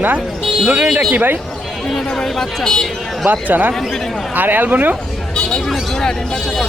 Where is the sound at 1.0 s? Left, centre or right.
Right.